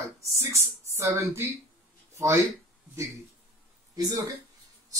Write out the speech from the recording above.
675 degree. Is it okay?